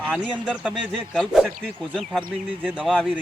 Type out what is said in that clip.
આની અંદર તમે જે કલ્પશક્તિ કોઝન ફાર્મિંગની જે દવા આવી રહી.